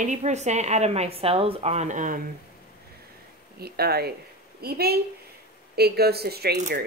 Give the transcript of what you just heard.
90% out of my sales on eBay, it goes to strangers.